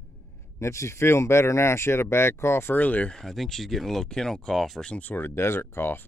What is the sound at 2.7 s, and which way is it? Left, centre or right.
Speech, left.